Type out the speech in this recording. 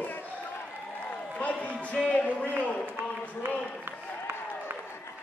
Mikey J. Marino on drums.